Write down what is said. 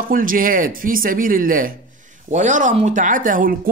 الجهاد في سبيل الله ويرى متعته.